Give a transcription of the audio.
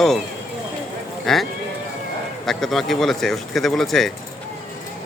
ও হ্যাঁ, ডাক্তার তোমাকে কি বলেছে? ওষুধ খেতে বলেছে?